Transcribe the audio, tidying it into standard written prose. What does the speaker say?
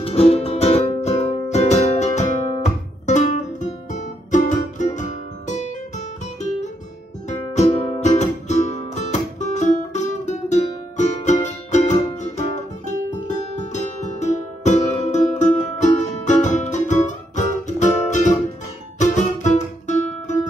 (no speech)